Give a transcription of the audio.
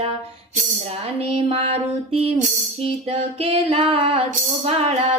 इंद्राने मारुती मूर्छित केला, जो बाळा.